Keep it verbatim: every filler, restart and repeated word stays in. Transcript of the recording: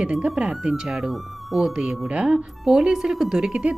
విధంగా ప్రార్థించాడు. ఓ దేవుడా, పోలీసులకు దొరికితే.